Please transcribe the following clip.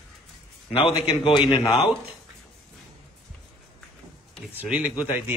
Now they can go in and out. It's a really good idea.